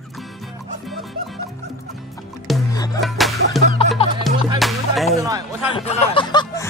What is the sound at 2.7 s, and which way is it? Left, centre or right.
Music, centre.